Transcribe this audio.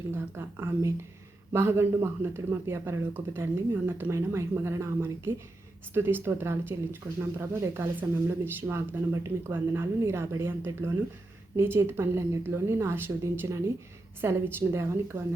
గాక. ఆమేన్. మహాగణుడు మహోన్నతుడు మా ప్రియ పరలోకపు తండ్రి, మీ ఉన్నతమైన మహిమగల నామానికి స్తుతి స్తోత్రాలు చెల్లించుకుంటున్నాం ప్రభు. అదే కాల సమయంలో మీరు ఇచ్చిన వాగ్దానం బట్టి మీకు వందనాలు. నీ రాబడి అంతటిలోను నీ చేతి పనులన్నింటిలో నేను ఆశీర్వదించునని సెలవిచ్చిన దేవానికి వందనాలు.